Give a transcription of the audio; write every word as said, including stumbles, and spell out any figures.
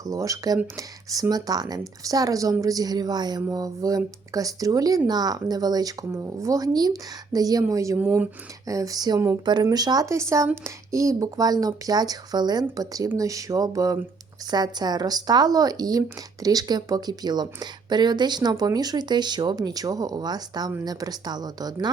Ложки сметани. Все разом розігріваємо в кастрюлі на невеличкому вогні, даємо йому всьому перемішатися і буквально п'ять хвилин потрібно, щоб все це розтало і трішки покипіло. Періодично помішуйте, щоб нічого у вас там не пристало до дна.